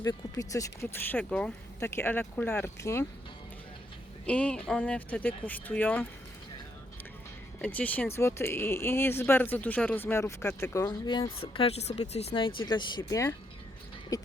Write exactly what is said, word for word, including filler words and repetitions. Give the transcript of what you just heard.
Sobie kupić coś krótszego, takie a la kolarki, i one wtedy kosztują dziesięć złotych i, i jest bardzo duża rozmiarówka tego, więc każdy sobie coś znajdzie dla siebie. I